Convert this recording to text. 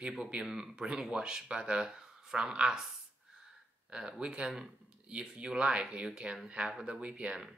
People being brainwashed, but from us, we can, if you like, you can have the VPN.